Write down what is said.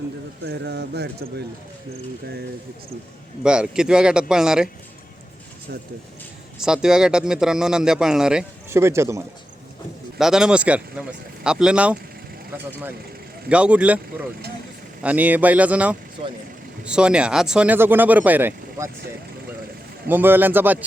त्याचा पहिरा बाहेरचा बैल, अजून काय फिक्स नाही. बर, कितव्या गटात पळणार आहे? सात. सातव्या गटात मित्रांनो नंद्या पळणार आहे. शुभेच्छा तुम्हाला. दादा नमस्कार. नमस्कार. आपलं नाव? प्रसाद माने. गाव कुठलं? कुरवली. आणि बैलाचं नाव? सोन्या. सोन्या. आज सोन्याचा गुन्हा बरं पायरा आहे? बादशाह आहे मुंबईवाल्या. मुंबईवाल्यांचा बादशाह.